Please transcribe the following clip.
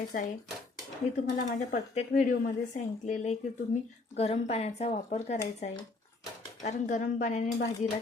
आहे. मी तुम्हाला माझ्या प्रत्येक व्हिडिओमध्ये सांगितलेलं आहे की तुम्ही गरम पाण्याचा वापर करायचा आहे, कारण गरम पाण्याने भाजीला.